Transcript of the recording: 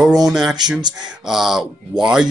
own actions, why